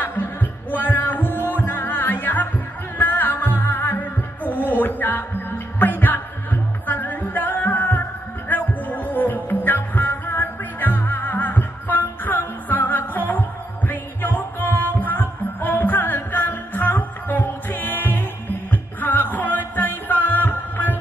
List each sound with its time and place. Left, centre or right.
0.0 s music: left